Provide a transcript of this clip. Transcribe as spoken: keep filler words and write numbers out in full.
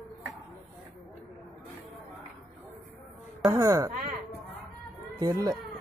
ஆஹா, தெரியல.